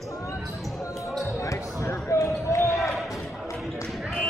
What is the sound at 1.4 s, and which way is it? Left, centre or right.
Basketball bounce, left.